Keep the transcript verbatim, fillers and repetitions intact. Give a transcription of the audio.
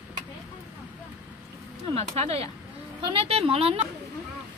Mà sao đây ạ? Hôm nay tôi mở lên nó.